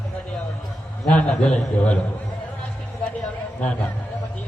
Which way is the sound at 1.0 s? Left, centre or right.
Centre.